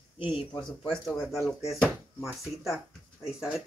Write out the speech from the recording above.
Y por supuesto, ¿verdad? Lo que es masita. Ahí sabe.